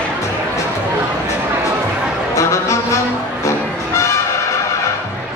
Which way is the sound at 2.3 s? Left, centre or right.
Left.